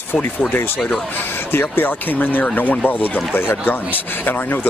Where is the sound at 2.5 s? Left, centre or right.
Left.